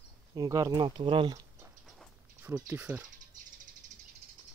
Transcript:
Un gard natural fructifer.